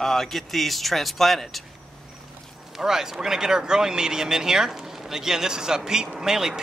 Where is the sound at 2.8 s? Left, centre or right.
Centre.